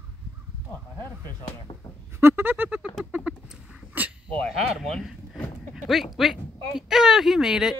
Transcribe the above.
Oh, I had a fish on there. Well, I had one. Wait, wait. Oh, he made it.